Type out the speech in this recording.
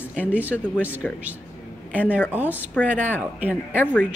And these are the whiskers. And they're all spread out in every